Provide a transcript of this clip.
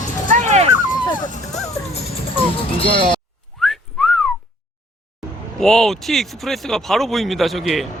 와우, T 익스프레스가 바로 보입니다, 저기.